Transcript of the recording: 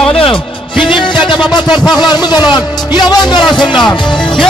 Bizim dədə-baba torpaqlarımız olan İrəvan qalasından.